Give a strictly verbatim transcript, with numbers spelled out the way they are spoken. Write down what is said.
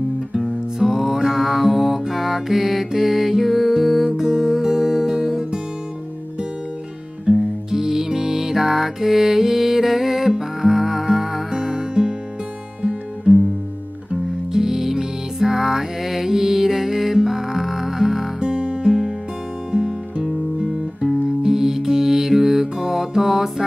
空をかけてゆく。君だけいれば、君さえいれば、生きることさ。